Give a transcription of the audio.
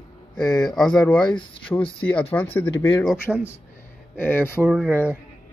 Otherwise, choose the advanced repair options for.